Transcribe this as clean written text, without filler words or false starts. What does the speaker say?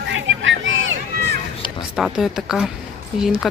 Статуя така. Жінка.